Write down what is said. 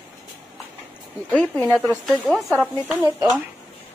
Uy, peanut roasted. Oh, sarap nito net, oh.